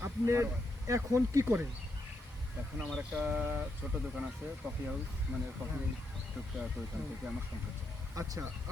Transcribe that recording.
আপনি এখন কি করেন? এখন আমার একটা ছোট দোকান আছে, কফি হাউস, মানে কফি টুকটাক, ওইখান থেকে আমার সংসার চলে। আচ্ছা।